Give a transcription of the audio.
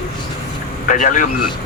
แต่อย่าลืม